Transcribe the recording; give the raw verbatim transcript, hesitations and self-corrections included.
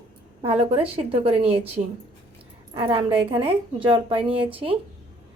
ভালো করে সিদ্ধ করে নিয়েছি। আর আমরা এখানে জলপাই নিয়েছি।